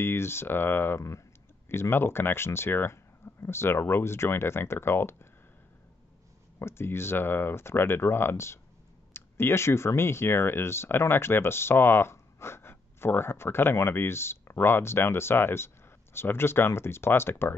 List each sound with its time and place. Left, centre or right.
0.0 s speech: left
6.6 s speech: left